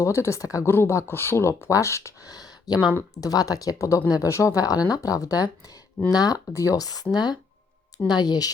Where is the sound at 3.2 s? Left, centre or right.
Left.